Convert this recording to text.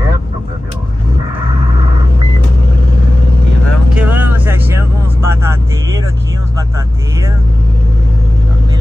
Meu Deus. E vamos que vamos, já chegam uns batateiros aqui, uns batateiros.